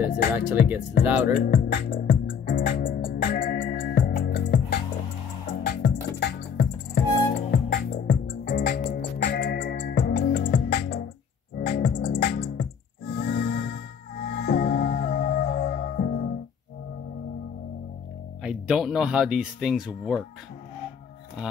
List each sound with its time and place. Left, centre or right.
1.0 s speech: centre
1.4 s music: left
18.4 s speech: centre